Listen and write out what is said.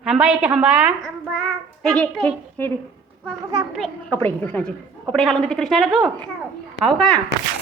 हंबा येते हंबा. हे घे, हे हे दे. कपडे घे कृष्णाचे. कपडे घालून देते कृष्णाला तू. हो का?